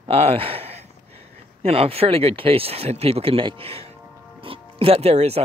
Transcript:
You know, a fairly good case that people can make that there is